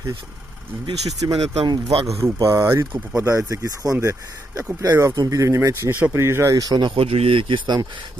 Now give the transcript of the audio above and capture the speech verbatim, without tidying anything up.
В більшості в мене там ВАГ група, рідко попадаються якісь Хонди. Я купляю автомобілі в Німеччині, що приїжджаю, що знаходжу, є якісь там.